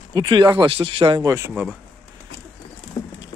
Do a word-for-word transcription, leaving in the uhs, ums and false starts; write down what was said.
Kutuyu yaklaştır. Şahin koysun baba.